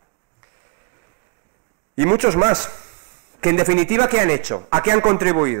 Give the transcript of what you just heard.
Y muchos más, que en definitiva, ¿qué han hecho? ¿A qué han contribuido?